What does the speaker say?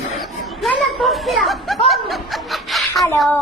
Hello.